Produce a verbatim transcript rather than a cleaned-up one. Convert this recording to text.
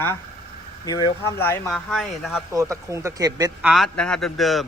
มี welcome light มาให้นะครับ ตัวตะคงตะเข็บเบสอาร์ตนะครับเดิมๆ